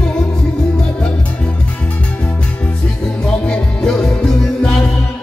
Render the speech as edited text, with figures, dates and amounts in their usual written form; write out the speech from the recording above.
지구멍에 벼들날.